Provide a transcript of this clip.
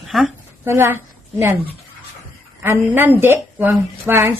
ฮะ เพิ่นว่านั่น อันนั่นเด็กว่า